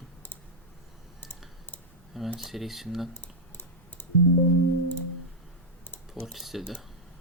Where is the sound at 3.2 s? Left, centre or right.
Left.